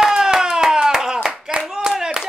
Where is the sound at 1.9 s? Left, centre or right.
Centre.